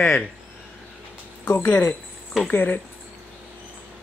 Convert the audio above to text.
Go get it. Go get it.